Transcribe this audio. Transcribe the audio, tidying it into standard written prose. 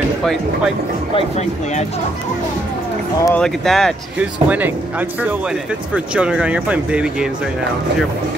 Quite frankly at you. Oh, look at that. Who's winning? I'm still winning. If it's for children, you're playing baby games right now. You're